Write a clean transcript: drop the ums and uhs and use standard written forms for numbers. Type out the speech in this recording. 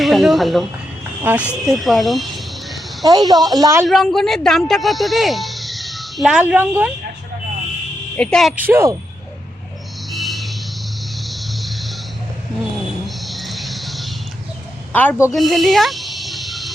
হলো ভালো। আসতে পারো। এই লাল রঙ্গনের দামটা কত রে? লাল রঙ্গন এটা 100। আর বোগেনভেলিয়া?